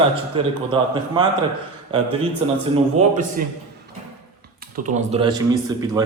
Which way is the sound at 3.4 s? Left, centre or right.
Right.